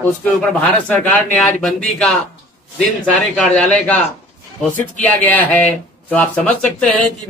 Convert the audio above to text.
उसके ऊपर भारत सरकार ने आज बंदी का दिन सारे कार्यालय का घोषित किया गया है। तो आप समझ सकते हैं कि।